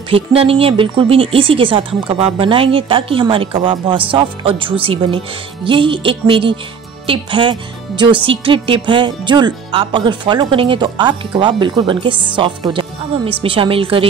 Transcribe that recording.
फेंकना नहीं है, बिल्कुल भी नहीं। इसी के साथ हम कबाब बनाएंगे ताकि हमारे कबाब बहुत सॉफ्ट और जूसी बने। यही एक मेरी टिप है, जो सीक्रेट टिप है, जो आप अगर फॉलो करेंगे तो आपके कबाब बिल्कुल बनके सॉफ्ट हो जाए। अब हम इसमें शामिल करें।